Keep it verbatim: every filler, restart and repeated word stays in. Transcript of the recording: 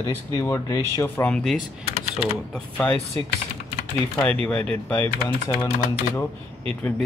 Risk reward ratio from this, so the five six three five divided by one seven one zero, it will be.